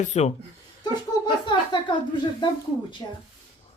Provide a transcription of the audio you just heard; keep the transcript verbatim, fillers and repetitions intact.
Все. То ж ковбаса ж така дуже давкуча.